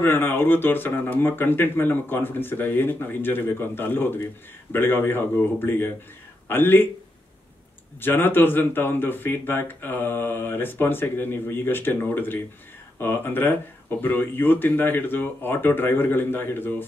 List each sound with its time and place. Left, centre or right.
0.0 s speech: left
8.0 s speech: left